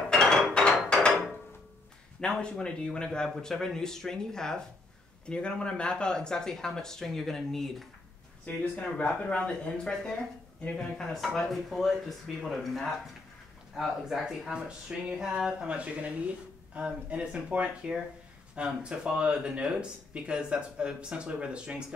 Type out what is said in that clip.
Now what you want to do, you want to grab whichever new string you have, and you're going to want to map out exactly how much string you're going to need. So you're just going to wrap it around the ends right there, and you're going to kind of slightly pull it just to be able to map out exactly how much string you have, how much you're going to need. And it's important here to follow the nodes because that's essentially where the strings go.